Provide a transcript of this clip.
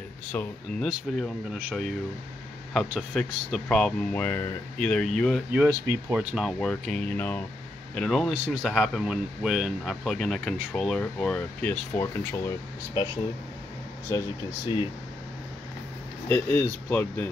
So in this video I'm going to show you how to fix the problem where either USB port's not working, and it only seems to happen when I plug in a controller or a PS4 controller especially, because as you can see, it is plugged in.